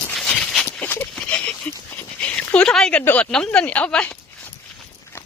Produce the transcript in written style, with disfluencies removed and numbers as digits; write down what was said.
ผู้ไทยกระโดดน้ำตะเหนียวไป